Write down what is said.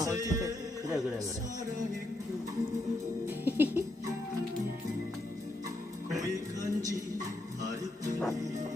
그래.